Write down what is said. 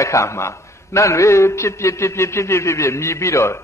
အခါမှာ နှမ်းတွေဖြစ်ဖြစ်ဖြစ်ဖြစ်ဖြစ်ဖြစ်ဖြစ်ဖြစ်မြည်ပြီးတော့။